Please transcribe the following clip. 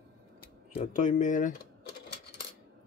仲有堆咩咧？